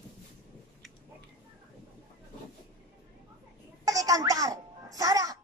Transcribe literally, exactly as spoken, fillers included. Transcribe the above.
De cantar. Sara.